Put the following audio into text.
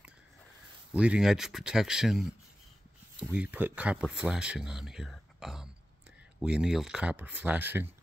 Leading edge protection, we put copper flashing on here. We annealed copper flashing.